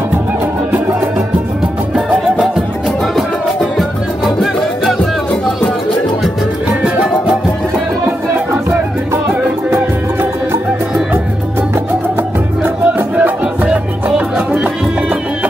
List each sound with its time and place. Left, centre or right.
2.3 s music: centre
8.6 s music: right
12.6 s music: right